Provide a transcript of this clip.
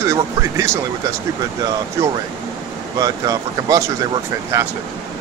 They work pretty decently with that stupid fuel ring, but for combustors they work fantastic.